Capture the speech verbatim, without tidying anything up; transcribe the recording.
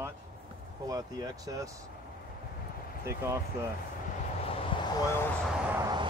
Pull out the excess, take off the coils.